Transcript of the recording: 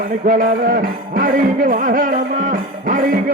கொலாவ ஆடி இங்கு வாராளம்மா, ஆடி இங்கு.